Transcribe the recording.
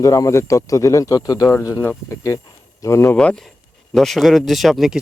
আমাদের তথ্য দিলেন, তথ্য দেওয়ার জন্য আপনাকে ধন্যবাদ। দর্শকের উদ্দেশ্যে আপনি কি